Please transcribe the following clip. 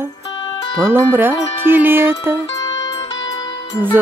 В полумраке лета.